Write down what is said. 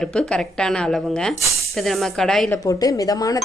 பருப்பு கரெக்டான அளவுங்க. இப்போ இதை நம்ம கடாயில் போட்டு மிதமான